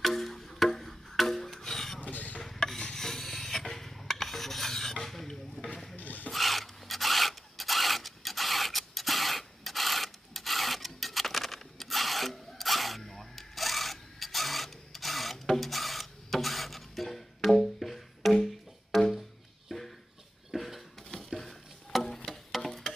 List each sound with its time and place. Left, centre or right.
0.0 s music: centre
2.0 s a sound: left
2.4 s rub: centre
5.0 s stir: centre
5.9 s rub: left
6.3 s filing: centre
18.9 s music: centre
19.7 s a sound: centre